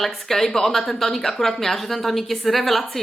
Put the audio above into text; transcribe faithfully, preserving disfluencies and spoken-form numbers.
Alex Kay, bo ona ten tonik akurat miała, że ten tonik jest rewelacyjny.